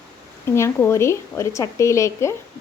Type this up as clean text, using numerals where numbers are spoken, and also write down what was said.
ഞാൻ കോരി ഒരു ചട്ടിയിലേക്ക്